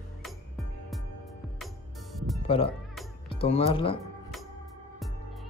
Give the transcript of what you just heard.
Para tomarla.